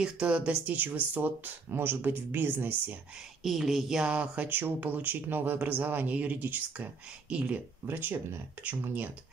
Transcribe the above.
Каких-то достичь высот, может быть, в бизнесе, или я хочу получить новое образование юридическое или врачебное, почему нет?